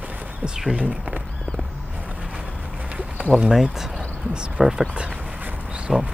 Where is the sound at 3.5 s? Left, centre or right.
Centre.